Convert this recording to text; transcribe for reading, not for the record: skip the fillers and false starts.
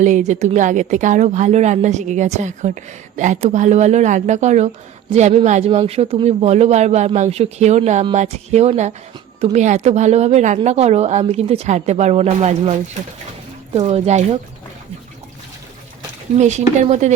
যে তুমি আগে থেকে আরও ভালো রান্না শিখে গেছো, এখন এত ভালো ভালো রান্না করো যে আমি মাছ মাংস, তুমি বলো বারবার মাংস খেও না, মাছ খেও না, তুমি এত ভালোভাবে রান্না করো, আমি কিন্তু ছাড়তে পারবো না মাছ মাংস। তো যাই হোক, মেশিনটার মধ্যে।